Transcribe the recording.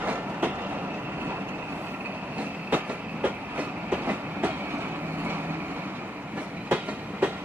(no speech)